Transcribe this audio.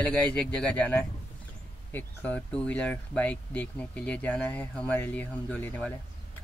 Hello guys, एक जगह जाना है, एक two wheeler bike देखने के लिए जाना है हमारे लिए, हम जो लेने वाले हैं।